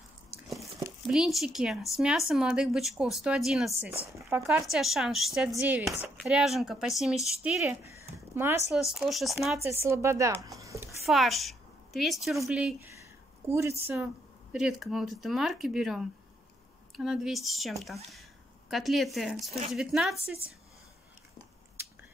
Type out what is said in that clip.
Блинчики с мясом молодых бычков 111. По карте Ашан 69. Ряженка по 74. Масло 116 Слобода. Фарш 200 рублей. Курица. Редко мы вот этой марки берем. Она 200 с чем-то. Котлеты 119.